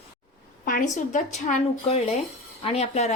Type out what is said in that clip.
पाणीसुद्धा छान उकळलं आहे आणि आपला.